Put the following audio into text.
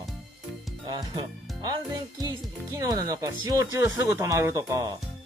安全機能なのか、使用中すぐ止まるとか。